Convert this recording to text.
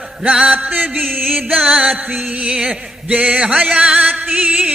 رات وينداسين، جي حياتي.